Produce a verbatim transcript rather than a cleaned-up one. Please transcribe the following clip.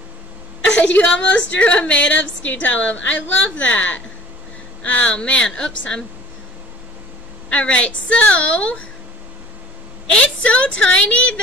You almost drew a made-up scutellum. I love that. Oh, man. Oops, I'm... Alright, so... It's so tiny.